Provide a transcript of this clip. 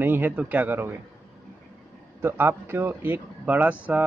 नहीं है तो क्या करोगे? तो आपको एक बड़ा सा।